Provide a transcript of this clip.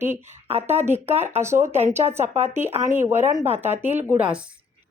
आता धिक्कार असो त्यांच्या चपाती आणि वरण भातातील गुढास.